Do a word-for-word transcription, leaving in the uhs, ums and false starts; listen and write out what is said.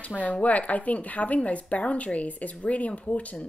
My own work, I think having those boundaries is really important.